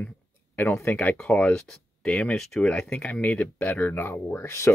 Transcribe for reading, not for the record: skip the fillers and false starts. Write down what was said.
I don't think I caused damage to it. I think I made it better, not worse. So